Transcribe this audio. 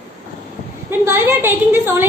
Then why we are taking this online